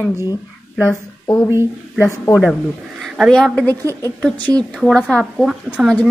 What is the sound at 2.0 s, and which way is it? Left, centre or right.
Speech, left.